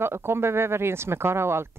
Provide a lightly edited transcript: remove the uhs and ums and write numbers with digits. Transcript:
kommer vi överens med karlar och allt.